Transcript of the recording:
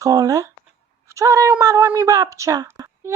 Szkole? Wczoraj umarła mi babcia.